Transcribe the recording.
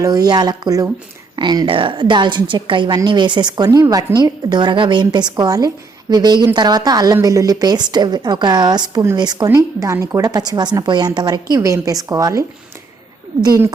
యాలకులు అండ్ దాల్చిన చెక్క ఇవన్నీ వేసేసుకొని వాటిని దోరగా వేంపేసుకోవాలి. ఇవి వేగిన తర్వాత అల్లం వెల్లుల్లి పేస్ట్ ఒక స్పూన్ వేసుకొని దాన్ని కూడా పచ్చివాసన పోయేంత వరకు వేంపేసుకోవాలి. దీని.